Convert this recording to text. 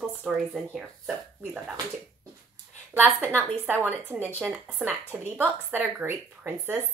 Stories in here. So we love that one too. Last but not least, I wanted to mention some activity books that are great princess